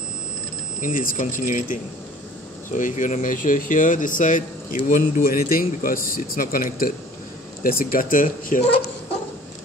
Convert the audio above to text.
Means it's continuating. So if you want to measure here, this side, it won't do anything because it's not connected. There's a gutter here.